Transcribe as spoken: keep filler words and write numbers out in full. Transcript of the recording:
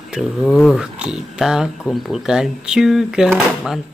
Tuh, kita kumpulkan juga. Mantap.